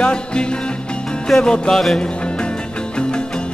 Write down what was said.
A ti te votaré.